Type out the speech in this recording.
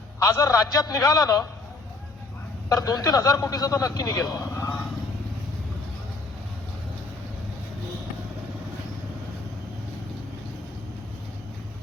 हा जर राज्यात निघाला ना तर 2-3 हजार कोटीचा तर नक्की निघेल.